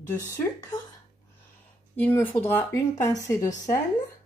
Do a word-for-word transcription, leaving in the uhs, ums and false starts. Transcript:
De sucre. Il me faudra une pincée de sel.